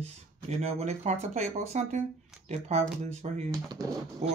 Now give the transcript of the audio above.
You know, when they contemplate about something, they're powerless right here. Or